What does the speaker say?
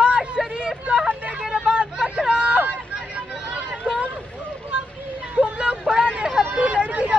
शरीफ को हमने गिरबान पकड़ा। तुम लोग बड़ा निहत्थी लड़की का।